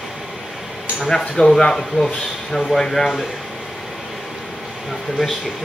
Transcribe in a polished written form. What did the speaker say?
I'm going to have to go without the gloves, no way around it. I have to risk it.